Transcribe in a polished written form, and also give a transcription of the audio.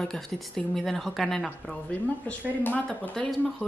Και αυτή τη στιγμή δεν έχω κανένα πρόβλημα. Προσφέρει μάτ αποτέλεσμα.